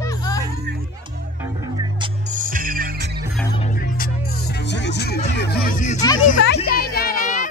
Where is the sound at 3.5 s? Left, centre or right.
Left.